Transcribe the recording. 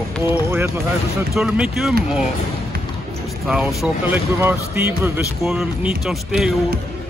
Og hérna, það er eitthvað sem við tölum mikið um og þú veist, það og sóknarleikur var stífur, við skorum 19 stig úr.